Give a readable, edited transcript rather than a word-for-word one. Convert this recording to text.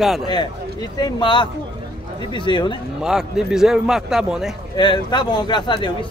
É, e tem marco de bezerro, né? Marco de bezerro e marco tá bom, né? É, tá bom, graças a Deus.